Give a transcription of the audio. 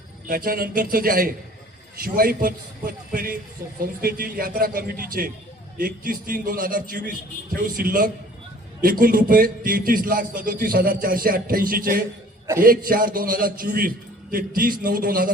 त्याच्यानंतरचं जे आहे, शिवाई पतपेढी संस्थेतील यात्रा कमिटीचे 31/3/2024 ठेव शिल्लक एकूण रुपये 33,37,488चे 1/4/2024 ते 30/9/2000.